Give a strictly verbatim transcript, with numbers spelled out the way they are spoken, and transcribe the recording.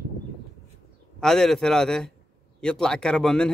هذه الثلاثة يطلع كهرباء منها.